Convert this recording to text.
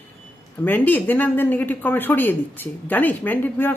Mandy দেনান দেন negative comment সরিয়ে দিচ্ছে, জানিস? ম্যান্ডির ভিউয়ার্স।